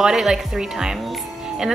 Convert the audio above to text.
Bought it like 3 times. And then